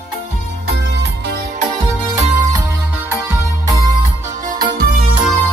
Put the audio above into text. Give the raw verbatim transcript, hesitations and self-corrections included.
(no speech)